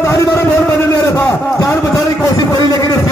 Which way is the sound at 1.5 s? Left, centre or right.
Left.